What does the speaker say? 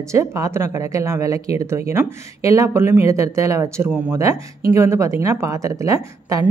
பாத்திரம் கிடக்க எல்லாம் விளக்கி எடுத்து வைக்கணும். எல்லா பொருளும் எடுத்து எடுத்து அதில் வச்சுருவோம். இங்கே வந்து பார்த்திங்கன்னா பாத்திரத்தில் தண்ணி.